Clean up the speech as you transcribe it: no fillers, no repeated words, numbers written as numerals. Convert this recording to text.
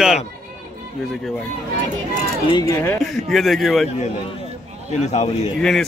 ये देखिए भाई, ये है, ये देखिए भाई, ये निसावरी है, ये।